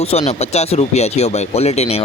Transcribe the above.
950 રૂપિયા થયો ભાઈ. ક્વોલિટીની.